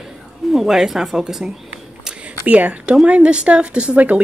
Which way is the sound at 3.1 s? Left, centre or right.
Right.